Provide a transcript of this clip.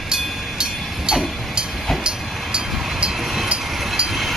(no speech)